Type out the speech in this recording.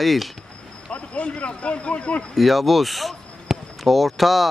Hadi gol biraz, gol gol gol. Yavuz. Orta.